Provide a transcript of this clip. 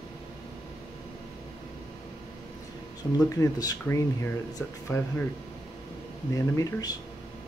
So I'm looking at the screen here. Is that 500 nanometers?